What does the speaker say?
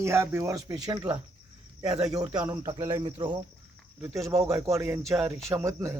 ह्या बेवारस पेशंटला या जागेवरती आणून टाकलेला आहे मित्र हो. रितेशभाऊ गायकवाड यांच्या रिक्षामधनं.